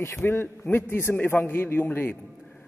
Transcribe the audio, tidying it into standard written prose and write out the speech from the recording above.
Ich will mit diesem Evangelium leben.